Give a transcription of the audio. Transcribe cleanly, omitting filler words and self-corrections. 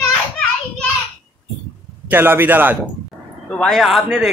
चलो अब इधर आ जाओ। तो भाई आपने देखा।